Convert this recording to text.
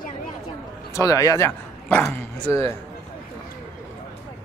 臭脚丫这样，砰，是。